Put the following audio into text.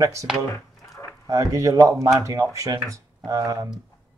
Flexible, gives you a lot of mounting options.